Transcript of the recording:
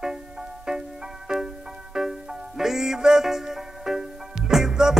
Leave it, leave the